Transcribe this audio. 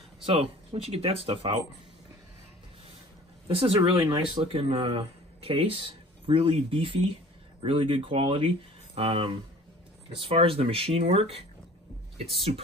So once you get that stuff out, this is a really nice looking case, really beefy, really good quality. As far as the machine work, it's superb.